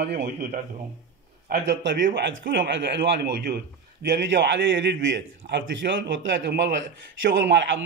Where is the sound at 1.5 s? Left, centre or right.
Right.